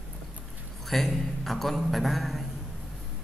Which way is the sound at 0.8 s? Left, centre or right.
Centre.